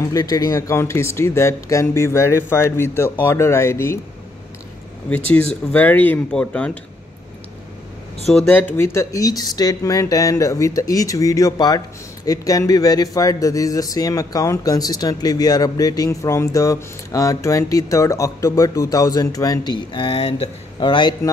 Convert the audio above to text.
Complete trading account history that can be verified with the order ID, which is very important, so that with each statement and with each video part it can be verified that this is the same account. Consistently we are updating from the 23rd October 2020, and right now.